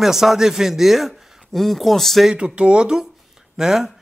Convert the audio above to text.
Começar a defender um conceito todo, né?